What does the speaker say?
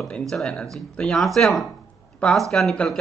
Potential energy. तो यहाँ से हमारे पास क्या निकल के